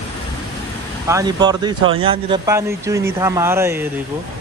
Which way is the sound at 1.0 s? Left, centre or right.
Centre.